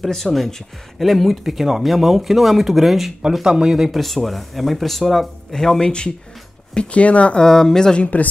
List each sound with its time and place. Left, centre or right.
0.0 s speech: centre
3.4 s speech: centre
4.0 s speech: centre; by 7.4 s left
7.4 s speech: centre
8.0 s speech: left